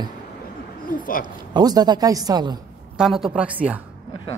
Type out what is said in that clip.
Nu fac. Auzi, dar dacă ai sală, tanatopraxia. Așa.